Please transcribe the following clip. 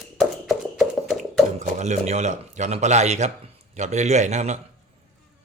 เริ่มเข้ากันเริ่มเหนียวแล้วหยอดน้ำปลาร้าอีกครับหยอดไปเรื่อยๆนะครับเนาะ